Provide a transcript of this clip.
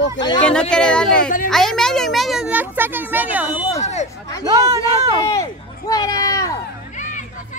Que no quiere darle. Ahí en medio, saca en medio. No, no. ¡Fuera!